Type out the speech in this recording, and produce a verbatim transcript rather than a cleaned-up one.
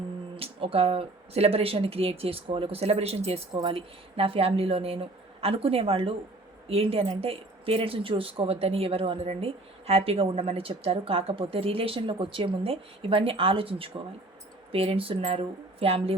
ఒక celebration create చేసుకోవాలి, ఒక సెలబ్రేషన్ చేసుకోవాలి నా ఫ్యామిలీలో నేను అనుకునే వాళ్ళు ఏంటి అని అంటే, పేరెంట్స్ని చూసుకోవద్దని ఎవరు అనరండి, హ్యాపీగా ఉండమని చెప్తారు. కాకపోతే రిలేషన్లోకి వచ్చే ముందే ఇవన్నీ ఆలోచించుకోవాలి. పేరెంట్స్ ఉన్నారు, ఫ్యామిలీ.